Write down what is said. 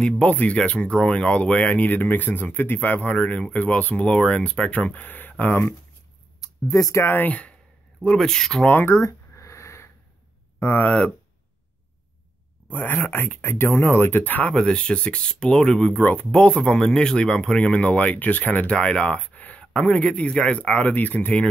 Both these guys from growing all the way. I needed to mix in some 5500 and as well as some lower end spectrum. This guy, a little bit stronger. But I don't know. Like the top of this just exploded with growth. Both of them initially, if I'm putting them in the light, just kind of died off. I'm going to get these guys out of these containers.